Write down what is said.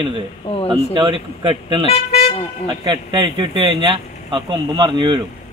എന്നിട്ട് അവര് കെട്ടണ്. ആ കെട്ടഴിച്ചിട്ട് കഴിഞ്ഞാൽ ആ കൊമ്പ് മറിഞ്ഞു വീഴും.